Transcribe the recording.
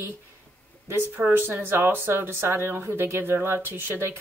This person is also decided on who they give their love to. Should they